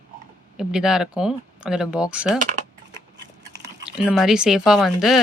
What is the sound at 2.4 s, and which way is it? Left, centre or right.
Speech, right.